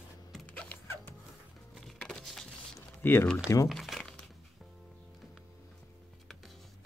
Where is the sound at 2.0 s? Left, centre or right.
Centre.